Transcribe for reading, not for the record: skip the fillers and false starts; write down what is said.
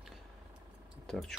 Так,